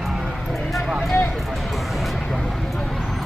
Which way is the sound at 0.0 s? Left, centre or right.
Centre.